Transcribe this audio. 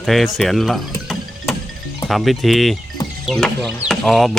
เทเสียนละ ทำพิธี บวงสรวง อ๋อ